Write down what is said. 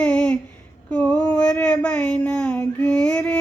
કુંવરબાઈના ઘેરે.